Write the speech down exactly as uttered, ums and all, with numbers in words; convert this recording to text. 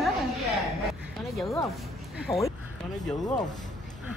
Nó dữ không? Phủi. Nó dữ không?